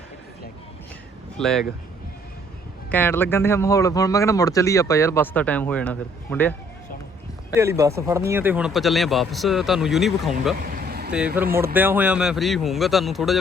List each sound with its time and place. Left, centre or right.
1.4 s speech: centre
2.9 s speech: centre
7.5 s speech: centre
10.6 s vehicle: right
11.5 s speech: centre